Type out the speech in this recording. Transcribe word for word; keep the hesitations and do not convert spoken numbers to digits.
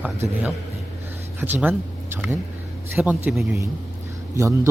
안 되네요. 네. 하지만 저는 세 번째 메뉴인 연도.